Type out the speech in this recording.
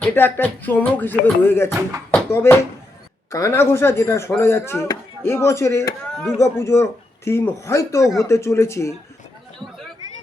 এটা একটা চমক হিসেবে রয়ে গেছে। তবে কানাঘোষা যেটা শোনা যাচ্ছে, এবছরে দুর্গাপুজোর থিম হয়তো হতে চলেছে।